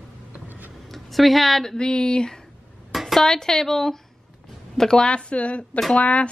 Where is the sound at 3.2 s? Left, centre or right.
Centre.